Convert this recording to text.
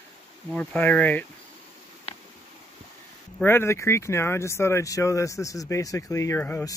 More pyrite. We're out of the creek now. I just thought I'd show this. This is basically your house.